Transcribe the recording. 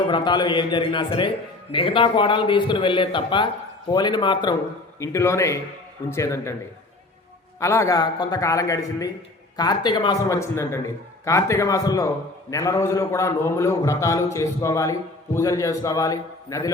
వ్రతాలు ఏం జరిగినా సరే మిగతా కోడలను తీసుకుని వెళ్ళే తప్ప పోలిని మాత్రం ఇంటిలోనే ఉంచేదంటండి. అలాగా కొంతకాలం గడిచింది. కార్తీక మాసం వచ్చిందంటండి. కార్తీక మాసంలో నెల రోజులు కూడా నోములు వ్రతాలు చేసుకోవాలి, పూజలు చేసుకోవాలి, నదిలో.